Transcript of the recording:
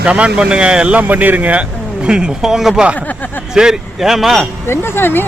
Comment பண்ணுங்க, எல்லாம் பண்ணிருங்க. போங்கப்பா. சரி, ஏமா என்ன சாமி?